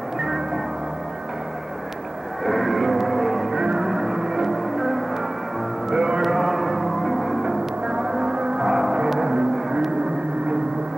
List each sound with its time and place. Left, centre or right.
2.4 s a sound: centre
3.7 s music: centre
5.9 s music: right
6.2 s music: centre
7.4 s music: centre
8.5 s music: centre
9.2 s vehicle: centre